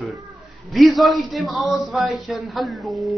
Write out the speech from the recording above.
Wie soll ich dem ausweichen? Hallo?